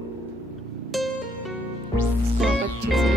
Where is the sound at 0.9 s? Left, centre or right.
Centre.